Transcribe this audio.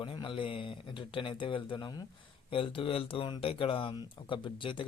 మళ్ళీ రిటర్న్ అయితే వెళ్తున్నాము. వెళ్తూ వెళ్తూ ఉంటే ఇక్కడ ఒక బ్రిడ్జ్ అయితే.